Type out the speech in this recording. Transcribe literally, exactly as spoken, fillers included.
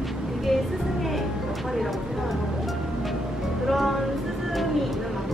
그게 스승의 역할이라고 생각하고 그런 스승이 있는 만큼.